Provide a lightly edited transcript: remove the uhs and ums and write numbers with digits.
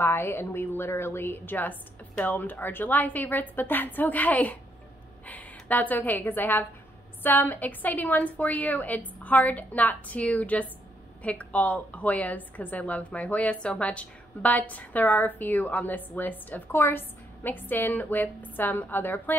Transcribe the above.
And we literally just filmed our July favorites, but that's okay. That's okay, because I have some exciting ones for you. It's hard not to just pick all Hoyas because I love my Hoya so much, but there are a few on this list, of course, mixed in with some other plants.